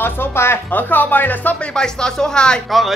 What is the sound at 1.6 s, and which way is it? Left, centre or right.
Speech, centre.